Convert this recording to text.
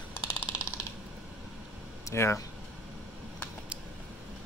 Yeah.